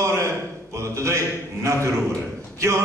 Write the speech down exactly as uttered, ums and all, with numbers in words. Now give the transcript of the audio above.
Po dhe të drejtë natyrore. Kjo.